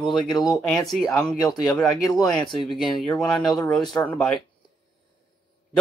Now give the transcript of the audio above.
That get a little antsy. I'm guilty of it. I get a little antsy at the beginning of the year when I know they're really starting to bite.